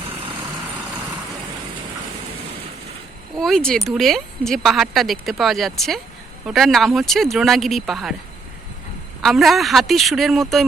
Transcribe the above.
ওই যে দূরে যে পাহাড়টা দেখতে পাওয়া যাচ্ছে, ওটার নাম হচ্ছে দ্রোণাগিরি পাহাড়। আমরা হাতির সুরের মতোই।